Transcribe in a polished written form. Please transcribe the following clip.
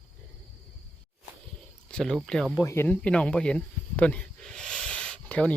สรุปแล้วบ่เห็นพี่น้องบ่เห็นตัวนี้ แถวนี้